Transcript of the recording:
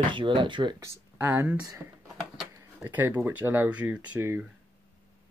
Your electrics and a cable which allows you to